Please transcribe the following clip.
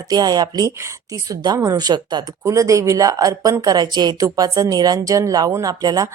आहे आपली, ती सुद्धा म्हणू शकतात. कुलदेवीला अर्पण करायचे आहे. तुपाचं निरांजन लावून आपल्याला.